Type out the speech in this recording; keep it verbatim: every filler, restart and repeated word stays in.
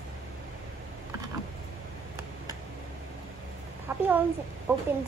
Poppy opens.